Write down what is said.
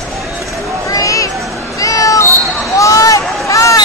3, 2, 1, time!